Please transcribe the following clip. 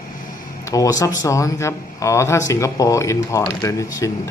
โอ้ซับซ้อนครับ อ๋อ ถ้าสิงคโปร์ import โดยนิชิน